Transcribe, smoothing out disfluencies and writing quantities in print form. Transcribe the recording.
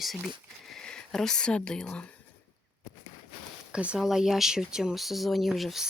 Собі розсадила. Казала я, що в цьому сезоні вже все.